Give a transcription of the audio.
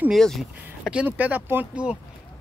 Mesmo, gente. Aqui no pé da ponte do...